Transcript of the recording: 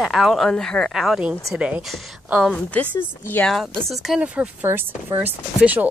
Out on her outing today. This is kind of her first official